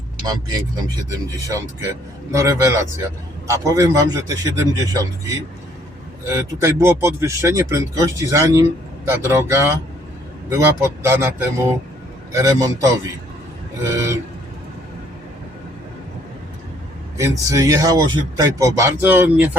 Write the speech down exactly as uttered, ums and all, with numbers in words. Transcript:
Mam piękną siedemdziesiątkę. No rewelacja. A powiem Wam, że te siedemdziesiątki, tutaj było podwyższenie prędkości, zanim ta droga była poddana temu remontowi. Więc jechało się tutaj po bardzo niefajnym.